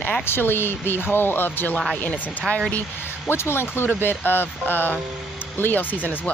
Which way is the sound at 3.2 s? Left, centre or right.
Left.